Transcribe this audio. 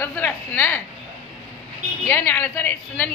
زرع سنان، يعني على زرع السنان.